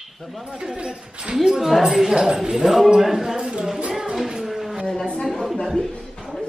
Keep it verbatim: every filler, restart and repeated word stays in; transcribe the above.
Ça va, ma paquette? Oui, toi? Déjà. Énorme, hein. Euh, la salle, bah oui.